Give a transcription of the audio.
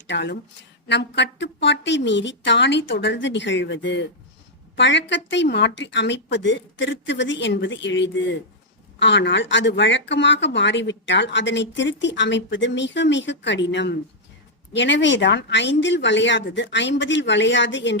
விட்டாலும் நம் கட்டுப்பாட்டை மீறி தானே தொடர்ந்து நிகழ்வது. பழக்கத்தை மாற்றி அமைப்பது, திருத்துவது என்பது எளிது. ஆனால் அது வழக்கமாக மாறிவிட்டால் அதனை திருத்தி அமைப்பது மிக மிக கடினம். எனவேதான் ஐந்தில் வளையாதது ஐம்பதில் வளையாது என்று.